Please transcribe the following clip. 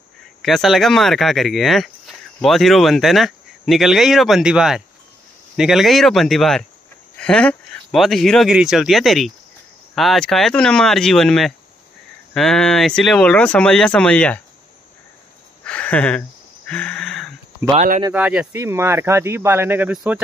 कैसा लगा मार खा करके? हैं, बहुत हीरो बनता है ना। निकल गई हीरोपंती बाहर, निकल गई हीरोपंती बाहर। हैं, बहुत हीरोगिरी चलती है तेरी। आज खाया तूने मार जीवन में। हाँ, इसीलिए बोल रहा हूँ संभल जा संभल जा। बाला ने तो आज ऐसी मार खा दी, बाला ने कभी सोचा।